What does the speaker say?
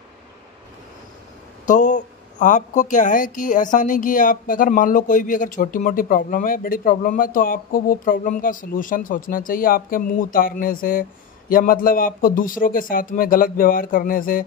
तो आपको क्या है कि ऐसा नहीं कि आप अगर मान लो कोई भी अगर छोटी मोटी प्रॉब्लम है, बड़ी प्रॉब्लम है, तो आपको वो प्रॉब्लम का सलूशन सोचना चाहिए। आपके मुंह उतारने से या मतलब आपको दूसरों के साथ में गलत व्यवहार करने से।